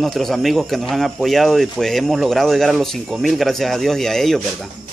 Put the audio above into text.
Nuestros amigos que nos han apoyado y pues hemos logrado llegar a los 5000 gracias a Dios y a ellos, ¿verdad?